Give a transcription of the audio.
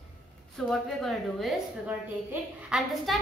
So what we're going to do is we're going to take it, and this time